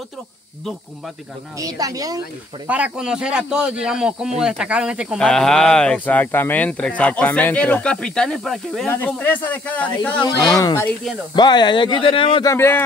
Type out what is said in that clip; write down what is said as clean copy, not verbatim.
Otro, dos combates ganados. Y también para conocer a todos, digamos, cómo destacaron este combate. Ajá, exactamente, exactamente. O sea que los capitanes para que vean la destreza de cada uno. Para ir viendo. Vaya, y aquí tenemos también.